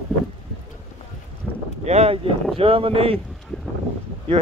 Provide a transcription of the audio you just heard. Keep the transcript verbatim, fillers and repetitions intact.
Yeah, in Germany you